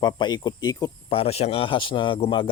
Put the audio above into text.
Papaikot-ikot para siyang ahas na gumagala.